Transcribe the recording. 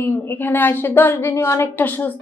এখানে এসে 10 দিনই অনেকটা সুস্থ।